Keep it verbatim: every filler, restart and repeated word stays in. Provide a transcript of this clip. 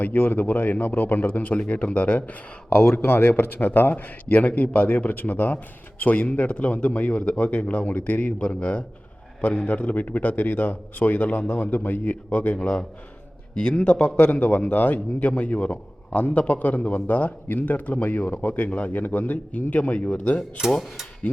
மைய வருது பூரா, என்ன ப்ரோ பண்ணுறதுன்னு சொல்லி கேட்டிருந்தாரு. அவருக்கும் அதே பிரச்சனை தான், எனக்கு இப்போ அதே பிரச்சனை தான். ஸோ இந்த இடத்துல வந்து மை வருது, ஓகேங்களா? உங்களுக்கு தெரியும் பாருங்கள், பாருங்கள் இந்த இடத்துல விட்டு விட்டால் தெரியுதா? ஸோ இதெல்லாம் தான் வந்து மை, ஓகேங்களா? இந்த பக்கம் இருந்து வந்தால் இங்கே மை வரும், அந்த பக்கம் இருந்து வந்தால் இந்த இடத்துல மை வரும், ஓகேங்களா? எனக்கு வந்து இங்கே மை வருது. ஸோ.